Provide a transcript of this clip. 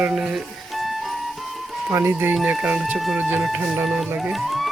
কারণে পানি দেই না, কারণ হচ্ছে গরুর যেন ঠান্ডা না লাগে।